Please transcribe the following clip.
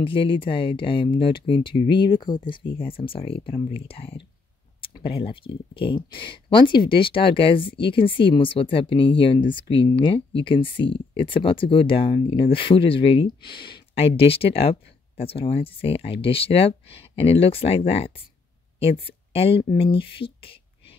I'm clearly tired. I am not going to re-record this for you guys. I'm sorry, but I'm really tired. But I love you, okay? Once you've dished out, guys, you can see most what's happening here on the screen, yeah? You can see it's about to go down. You know, the food is ready. I dished it up. That's what I wanted to say. I dished it up, and it looks like that. It's El Magnifique.